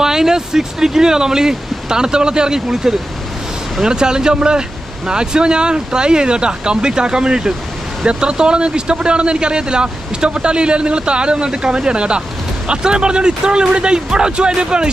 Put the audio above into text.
-6 ഡിഗ്രിയിലാണ് നമ്മൾ ഈ തണുത്ത വെള്ളത്തിൽ ഇറങ്ങി കുളിച്ചത്. അങ്ങനെ ചലഞ്ച് നമ്മൾ മാക്സിമം ഞാൻ ട്രൈ ചെയ്തു കേട്ടോ, കംപ്ലീറ്റ് ആക്കാൻ വേണ്ടിയിട്ട്. ഇത് എത്രത്തോളം നിങ്ങൾക്ക് ഇഷ്ടപ്പെടുകയാണെന്ന് എനിക്കറിയത്തില്ല. ഇഷ്ടപ്പെട്ടാലും ഇല്ലാലും നിങ്ങൾ താഴെ വന്നിട്ട് കമൻറ്റ് ചെയ്യണം കേട്ടോ. അത്രയും പറഞ്ഞുകൊണ്ട് ഇത്രയുള്ള ഇവിടെ വെച്ച് അതിനൊക്കെയാണ്.